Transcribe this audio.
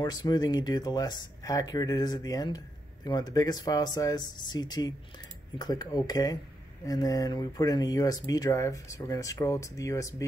More smoothing you do, the less accurate it is at the end. You want the biggest file size, CT, and click OK. And then we put in a USB drive, so we're going to scroll to the USB.